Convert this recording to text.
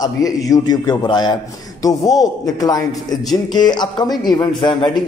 अब ये यूट्यूब के ऊपर आया है। तो वो क्लाइंट्स जिनके अपकमिंग इवेंट्स हैं, वेडिंग।